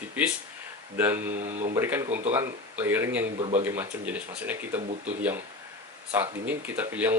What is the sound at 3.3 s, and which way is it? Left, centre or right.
Speech, centre.